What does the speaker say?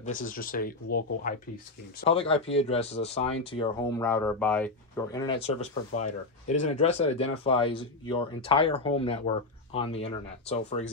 This is just a local IP scheme. So public IP address is assigned to your home router by your internet service provider. It is an address that identifies your entire home network on the internet. So for